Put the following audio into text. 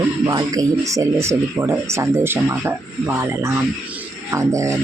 வாழ்க்கையில் செல்வ செழிப்போடு சந்தோஷமாக வாழலாம். அந்த.